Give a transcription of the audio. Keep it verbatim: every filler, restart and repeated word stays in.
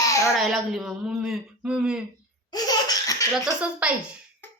रडायला लागली मग, मम्मी मम्मी. तुला तसंच पाहिजे.